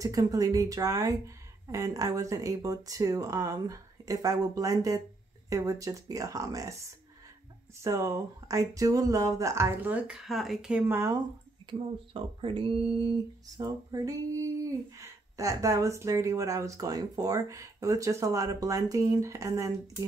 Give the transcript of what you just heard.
To completely dry, and I wasn't able to, if I would blend it, it would just be a hot mess. So I do love the eye look, how it came out. It came out so pretty, so pretty. That was literally what I was going for. It was just a lot of blending, and then, you